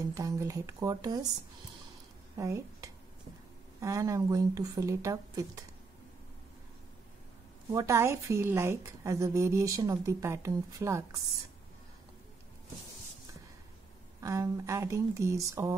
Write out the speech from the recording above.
Zentangle headquarters, right? And I'm going to fill it up with what I feel like as a variation of the pattern Flux. I'm adding these all.